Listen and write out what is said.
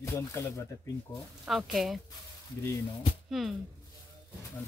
ಇದೊಂದು ಕಲರ್ ಬರುತ್ತೆ, pink. Green.